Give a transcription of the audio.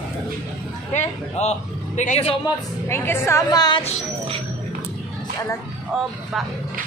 Okay. Oh, thank you so much. Thank you so much. A lot of.